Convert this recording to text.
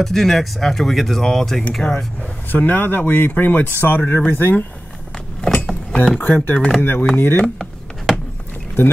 What to do next after we get this all taken care of. So now that we pretty much soldered everything and crimped everything that we needed, the